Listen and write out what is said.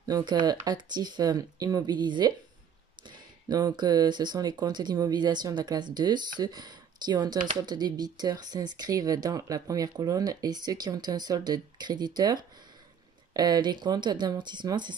Donc, actifs immobilisés. Donc, ce sont les comptes d'immobilisation de la classe 2. Ceux qui ont un solde débiteur s'inscrivent dans la première colonne et ceux qui ont un solde créditeur, les comptes d'amortissement.